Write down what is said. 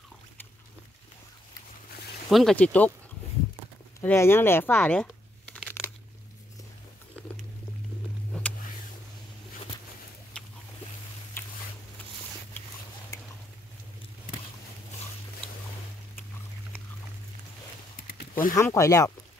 ฝนก็สิตก แหล่ยังแหล่ฟ้าเด้อ ฝนห้ำข่อยแล้ว